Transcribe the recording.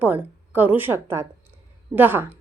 पण करू शकतात. 10.